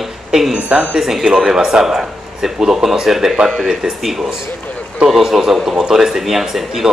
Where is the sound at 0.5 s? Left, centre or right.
Right.